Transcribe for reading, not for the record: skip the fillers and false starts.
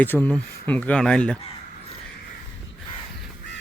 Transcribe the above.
ഒന്നും നമുക്ക് കാണാനില്ല.